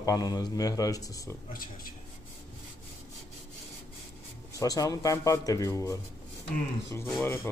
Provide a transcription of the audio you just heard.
پَنُن حظ، مہراج تہٕ سُہ۔ اچھا، اچھا۔ سُہ آسہِ آمُت تَمہِ پَتہٕ تیٚلہِ یور۔ سُہ گوٚو واریاہ۔